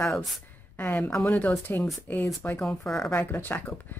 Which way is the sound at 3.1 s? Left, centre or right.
Left.